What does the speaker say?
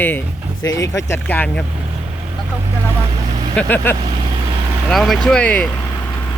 เสียเอกเขาจัดการครับ เราต้องจะระวังนะ เรามาช่วย